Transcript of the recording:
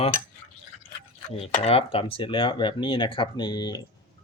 นี่ครับตำเสร็จแล้วแบบนี้นะครับนี่